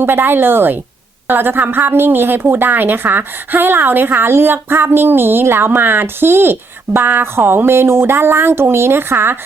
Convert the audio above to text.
ไปได้เลย เราจะทำภาพนิ่งนี้ให้พูดได้นะคะ ให้เรานะคะเลือกภาพนิ่งนี้แล้วมาที่บาร์ของเมนูด้านล่างตรงนี้นะคะ